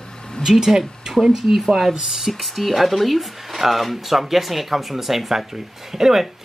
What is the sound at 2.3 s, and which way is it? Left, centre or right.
Speech, centre.